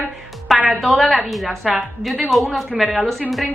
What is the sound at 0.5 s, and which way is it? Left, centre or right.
A woman's voice, centre.